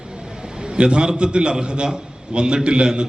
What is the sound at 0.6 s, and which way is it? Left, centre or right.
A man's voice, right.